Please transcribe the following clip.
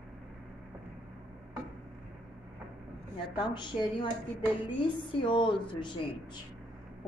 Já tá um cheirinho aqui delicioso, gente.